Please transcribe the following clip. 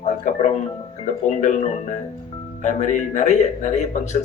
அதுக்கப்புறம் இந்த பொங்கல்னு ஒன்று, அது மாதிரி நிறைய நிறைய ஃபங்க்ஷன்ஸ்.